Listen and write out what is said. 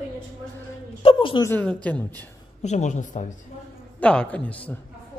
Чи можна раніше? Да можно уже тянуть. Уже можно ставить. Да, конечно.